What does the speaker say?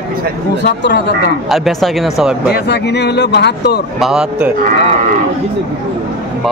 75,000 দাম। আর বেচা কিনা সব একবার? বেচা কিনে হলো 72। 72।